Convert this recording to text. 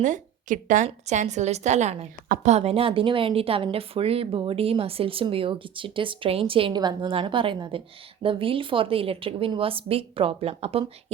കിട്ടാൻ ചാൻസ് ഉള്ളൊരു സ്ഥലമാണ്. അപ്പോൾ അവന് അതിന് വേണ്ടിയിട്ട് അവന്റെ ഫുൾ ബോഡി മസിൽസും ഉപയോഗിച്ചിട്ട് സ്ട്രെയിൻ ചെയ്യേണ്ടി വന്നു എന്നാണ് പറയുന്നത്. The wheel for the electric wind was big problem. അപ്പം.